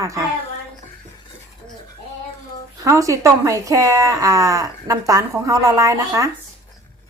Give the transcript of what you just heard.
ค่ะ เฮาสิต้มให้แค่น้ำตาลของเฮาละลายนะคะ